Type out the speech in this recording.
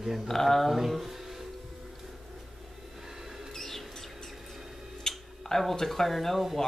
Again, don't think funny. I will declare no